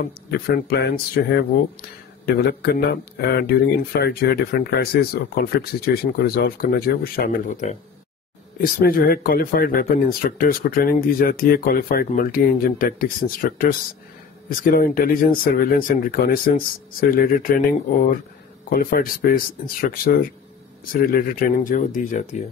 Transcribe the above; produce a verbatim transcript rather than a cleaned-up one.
Different plans जो है वो डेवलप करना, during in flight जो है डिफरेंट क्राइसिस और कॉन्फ्लिक्ट सिचुएशन को रिजॉल्व करना जो है वो शामिल होता है। इसमें जो है qualified weapon instructors को ट्रेनिंग दी जाती है, qualified multi engine tactics instructors, इसके अलावा intelligence, surveillance and reconnaissance से रिलेटेड ट्रेनिंग और qualified space instructor से रिलेटेड ट्रेनिंग जो है वो दी जाती है।